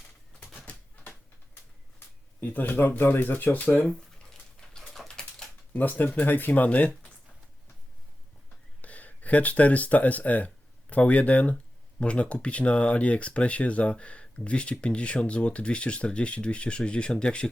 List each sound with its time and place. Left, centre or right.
0.3 s typewriter: left
2.4 s speech: left
4.3 s dog: centre
5.4 s a sound: centre
5.7 s speech: left
8.8 s speech: left